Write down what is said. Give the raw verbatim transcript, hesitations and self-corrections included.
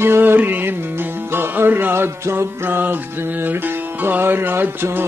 Yarim kara topraktır, kara toprak.